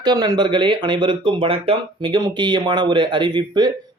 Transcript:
வணக்கம் நண்பர்களே, அனைவருக்கும் வணக்கம். மிக முக்கியமான ஒரு அறிவிப்பு.